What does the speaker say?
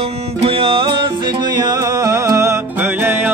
Bu yazgıya böyle.